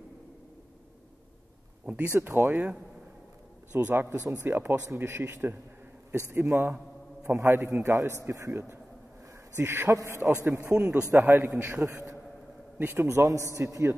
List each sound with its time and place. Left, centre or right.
2.0 s speech: right
2.5 s a man's voice: centre
3.7 s a man's voice: right
4.1 s a man's voice: right
4.5 s speech: right
8.3 s a man's voice: right
9.9 s a man's voice: right
10.6 s a man's voice: centre
11.1 s a man's voice: right
11.7 s speech: right
13.0 s a man's voice: right